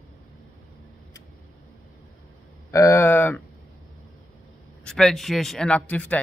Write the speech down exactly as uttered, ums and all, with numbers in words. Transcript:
Uh, spelletjes en activiteiten.